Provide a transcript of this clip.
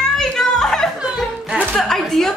There we go. But the idea of